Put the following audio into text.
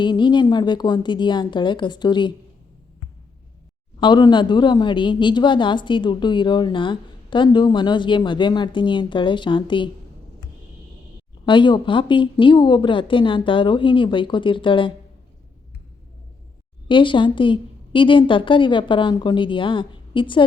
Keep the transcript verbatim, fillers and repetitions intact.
ನೀನೇನು ಮಾಡಬೇಕು ಅಂತಿದೀಯಾ ಅಂತಾಳೆ ಕಸ್ತೂರಿ. ಅವರನ್ನ ದೂರ ಮಾಡಿ ನಿಜವಾದ ಆಸ್ತಿ ದುಡ್ಡು ಇರೋಳನ್ನ ತಂದು ಮನೋಜ್ಗೆ ಮದುವೆ ಮಾಡ್ತೀನಿ ಅಂತಾಳೆ ಶಾಂತಿ. ಅಯ್ಯೋ ಪಾಪಿ, ನೀವು ಒಬ್ಬರು ಅತ್ತೆನಾ ಅಂತ ರೋಹಿಣಿ ಬೈಕೋತಿರ್ತಾಳೆ. ಏ ಶಾಂತಿ, ಇದೇನು ತರಕಾರಿ ವ್ಯಾಪಾರ ಅಂದ್ಕೊಂಡಿದ್ಯಾ? ಇದು ಸರಿ.